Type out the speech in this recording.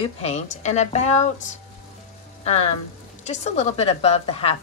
Paint and about just a little bit above the half.